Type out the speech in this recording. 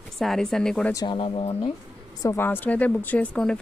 శారీస్ అన్నీ కూడా చాలా బాగున్నాయి. సో ఫాస్ట్గా అయితే బుక్ చేసుకోండి.